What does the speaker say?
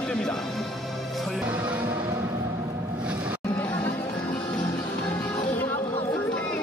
됩니다.